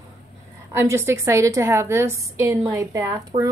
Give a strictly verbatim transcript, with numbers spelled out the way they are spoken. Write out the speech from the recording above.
I'm just excited to have this in my bathroom.